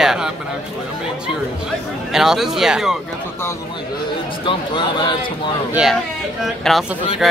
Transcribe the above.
That happened actually. I'm being serious. And also, this video gets 1,000 likes. It's dumped right on the head tomorrow. Yeah. And also subscribe.